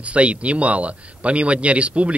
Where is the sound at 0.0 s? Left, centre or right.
Right.